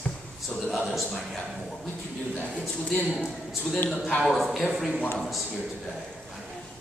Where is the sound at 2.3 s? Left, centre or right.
Left.